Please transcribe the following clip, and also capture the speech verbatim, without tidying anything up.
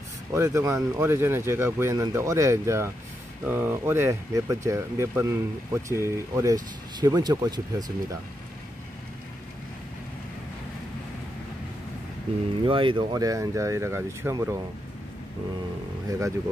오랫동안, 오래전에 제가 구했는데 올해 이제 어, 올해 몇 번째, 몇 번 꽃이, 올해 세 번째 꽃이 피었습니다. 음, 이 아이도 올해 이제 이래가지고 처음으로 어, 해가지고.